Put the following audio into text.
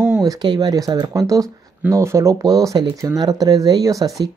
No, es que hay varios. A ver, ¿cuántos? No, solo puedo seleccionar tres de ellos, así.